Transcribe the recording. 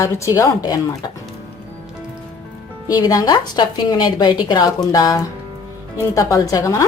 రుచిగా ఉంటాయి అన్నమాట. ఈ విధంగా స్టఫింగ్ అనేది బయటికి రాకుండా ఇంత పల్చగా మనం.